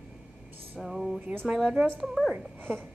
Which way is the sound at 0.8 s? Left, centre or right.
Centre.